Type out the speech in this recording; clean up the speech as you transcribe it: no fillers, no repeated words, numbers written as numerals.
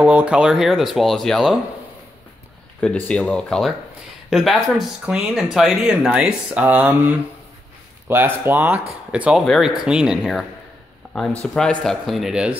A little color here. This wall is yellow. Good to see a little color. The bathroom's clean and tidy and nice. Glass block. It's all very clean in here. I'm surprised how clean it is.